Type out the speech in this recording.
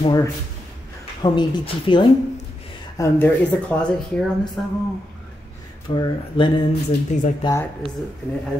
More homey, beachy feeling. There is a closet here on this level for linens and things like that. And it has